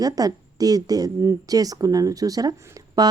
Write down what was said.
చేసుకున్నాను. చూసారా?